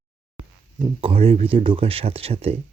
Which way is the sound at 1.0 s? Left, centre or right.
Right.